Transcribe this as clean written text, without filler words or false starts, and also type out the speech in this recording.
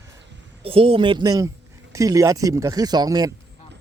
คู่เม็ดหนึ่งที่เหลือถิ่มก็คือ 2 เม็ด